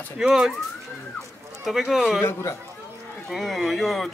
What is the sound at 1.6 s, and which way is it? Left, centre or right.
Speech, centre.